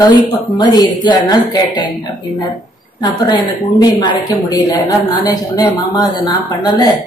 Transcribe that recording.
கௌரிப்பாக்கம் மாதிரி இருக்கு, அதனால கேட்டேன் அப்படின்னாரு. அப்புறம் எனக்கு உண்மையை மறைக்க முடியல, அதனால நானே சொன்னேன், மாமா அதை நான் பண்ணலை.